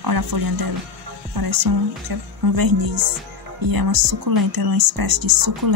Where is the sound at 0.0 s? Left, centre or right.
Right.